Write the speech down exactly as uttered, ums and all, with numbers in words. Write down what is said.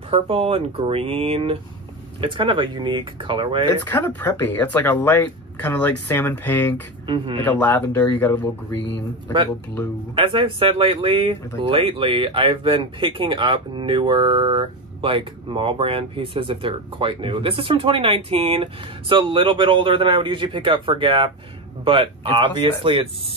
Purple and green. It's kind of a unique colorway. It's kind of preppy. It's like a light, kind of like salmon pink, mm-hmm. like a lavender. You got a little green, like but a little blue. As I've said lately, like lately, I've been picking up newer like mall brand pieces if they're quite new. Mm-hmm. This is from twenty nineteen, so a little bit older than I would usually pick up for Gap, but it's obviously it's